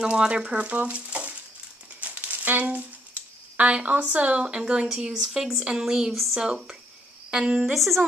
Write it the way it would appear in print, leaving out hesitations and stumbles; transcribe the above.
The water purple. And I also am going to use Figs and Leaves soap. And this is